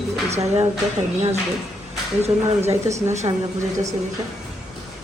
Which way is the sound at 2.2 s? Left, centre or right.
Right.